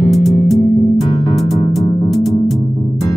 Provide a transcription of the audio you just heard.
(no speech)